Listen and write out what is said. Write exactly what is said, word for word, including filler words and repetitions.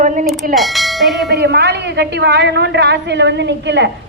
வந்து நிக்கல, பெரிய பெரிய மாளிகை கட்டி வாழணும்ன்ற ஆசையில வந்து நிக்கல.